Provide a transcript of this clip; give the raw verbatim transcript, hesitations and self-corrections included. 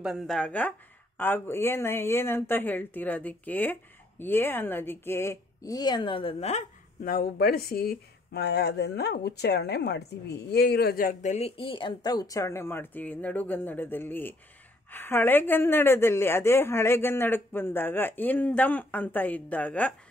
ಬಂದಾಗ ಆಗ ಏನು ಏನಂತ ಹೇಳ್ತೀರ ಅದಕ್ಕೆ? ಎ ಅನ್ನೋದಕ್ಕೆ ಇ ಅನ್ನೋದನ್ನು ನಾವು ಬಳಸಿ ಮಾ ಅದನ್ನು ಉಚ್ಚಾರಣೆ ಮಾಡ್ತೀವಿ. ಎ ಇರೋ ಜಾಗದಲ್ಲಿ ಇ ಅಂತ ಉಚ್ಚಾರಣೆ ಮಾಡ್ತೀವಿ ನಡುಗನ್ನಡದಲ್ಲಿ. ಹಳೆಗನ್ನಡದಲ್ಲಿ ಅದೇ ಹಳೆಗನ್ನಡಕ್ಕೆ ಬಂದಾಗ ಇಂದಂ ಅಂತ ಇದ್ದಾಗ.